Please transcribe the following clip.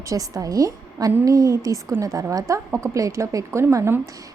వచ్చేస్తాయి. అన్నీ తీసుకున్న తర్వాత ఒక ప్లేట్లో పెట్టుకొని మనం.